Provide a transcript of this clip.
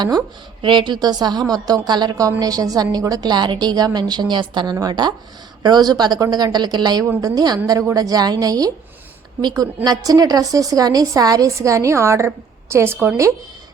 రేట్లతో సహా మొత్తం కలర్ కాంబినేషన్స్ అన్నీ కూడా క్లారిటీగా మెన్షన్ చేస్తాను అనమాట. రోజు 11 గంటలకి లైవ్ ఉంటుంది. అందరూ కూడా జాయిన్ అయ్యి మీకు నచ్చిన డ్రెస్సెస్ కానీ శారీస్ కానీ ఆర్డర్ చేసుకోండి.